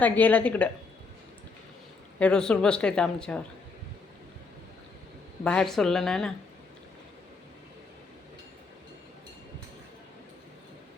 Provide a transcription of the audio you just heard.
आता गेला तिकडं. हे रसूर बसलेत आमच्यावर, बाहेर सोडलं नाही ना.